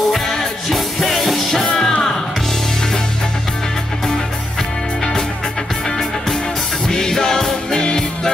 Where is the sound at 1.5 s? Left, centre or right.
Centre.